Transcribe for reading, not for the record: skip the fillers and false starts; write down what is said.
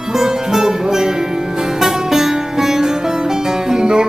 Pela tua mãe. Não.